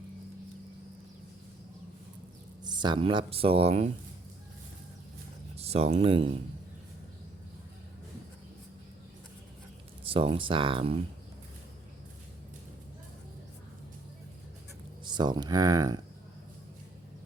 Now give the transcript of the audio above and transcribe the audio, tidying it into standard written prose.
สำหรับ2 21 23 25